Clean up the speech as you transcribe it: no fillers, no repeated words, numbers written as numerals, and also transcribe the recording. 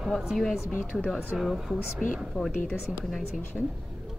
Supports USB 2.0 full speed for data synchronization.